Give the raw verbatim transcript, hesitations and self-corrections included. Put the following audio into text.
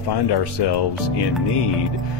Find ourselves in need.